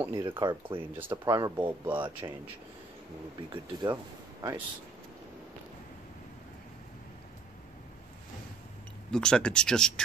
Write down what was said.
Need a carb clean, just a primer bulb change. It would be good to go. Nice. Looks like it's just